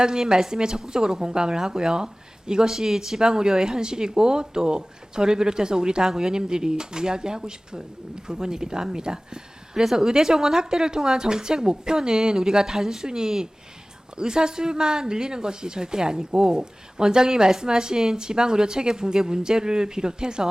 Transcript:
원장님 말씀에 적극적으로 공감을 하고요. 이것이 지방의료의 현실이고 또 저를 비롯해서 우리 당 의원님들이 이야기하고 싶은 부분이기도 합니다. 그래서 의대 정원 확대를 통한 정책 목표는 우리가 단순히 의사 수만 늘리는 것이 절대 아니고 원장님이 말씀하신 지방의료 체계 붕괴 문제를 비롯해서.